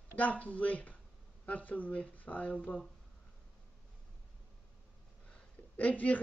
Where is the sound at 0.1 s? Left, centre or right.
Left.